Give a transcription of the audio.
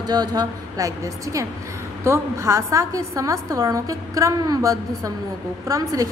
ज, झ, like this, ठीक है। तो भाषा के समस्त वर्णों के क्रमबद्ध समूह को क्रम से लिखे।